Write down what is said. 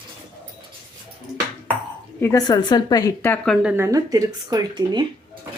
ಈಗ ಸ್ವಲ್ಪ ಸ್ವಲ್ಪ ಹಿಟ್ಟು ಹಾಕ್ಕೊಂಡು ನಾನು ತಿರುಗಿಸ್ಕೊಳ್ತೀನಿ.